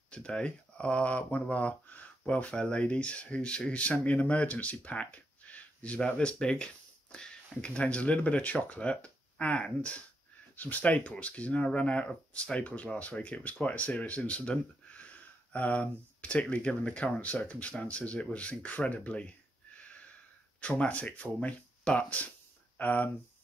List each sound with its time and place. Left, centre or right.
0.1 s speech: centre
20.6 s speech: left